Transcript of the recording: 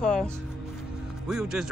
Cause we were just